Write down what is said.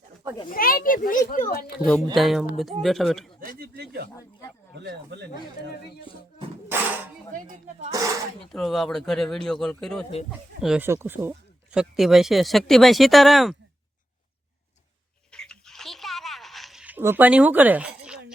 જો બધા અહીંયા બધા બેઠા બેઠા. મિત્રો, હવે આપણે ઘરે વિડીયો કોલ કર્યો છે, જોઈ શકો છો. શક્તિભાઈ છે. શક્તિભાઈ, સીતારામ. પપ્પાની શું કરે?